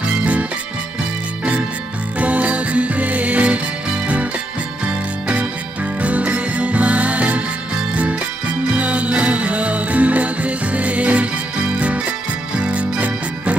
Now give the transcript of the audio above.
For today, don't pay no mind, no, no, no, to what they say.